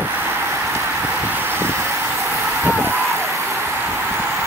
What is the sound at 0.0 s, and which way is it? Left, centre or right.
Vehicle, right.